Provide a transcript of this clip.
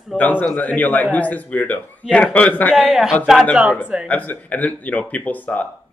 Dancing, and you're like, who's this weirdo? Yeah. You know, it's like, I'll join them for a bit. Dancing. Absolutely. And then, you know, people start.